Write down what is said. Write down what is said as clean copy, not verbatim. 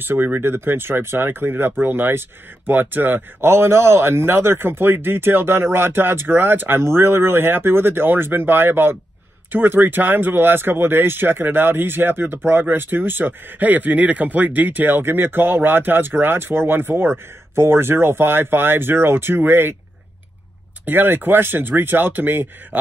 So we redid the pinstripes on it, cleaned it up real nice. But all in all, another complete detail done at Rod Todd's Garage. I'm really, really happy with it. The owner's been by about 2 or 3 times over the last couple of days checking it out. He's happy with the progress too. So, hey, if you need a complete detail, give me a call. Rod Todd's Garage, 414-405-5028. You got any questions, reach out to me.